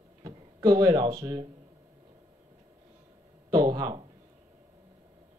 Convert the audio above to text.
各位老师，逗号。